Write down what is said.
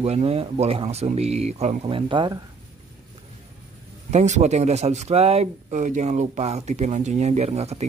Buana, boleh langsung di kolom komentar. Thanks buat yang udah subscribe, jangan lupa aktifin loncengnya biar nggak ketinggalan.